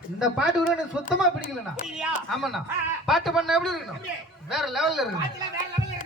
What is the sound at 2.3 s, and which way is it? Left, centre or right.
Speech, centre.